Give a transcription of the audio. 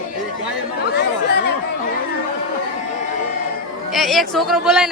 એક છોકરો બોલાય.